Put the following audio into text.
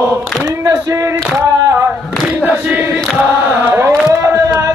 みんな知りたい。みんな知りたい。俺ら。